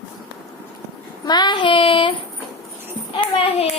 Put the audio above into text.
માહેર, એ માહેર.